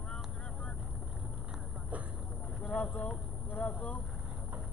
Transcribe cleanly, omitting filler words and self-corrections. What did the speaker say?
Good hustle. Good hustle.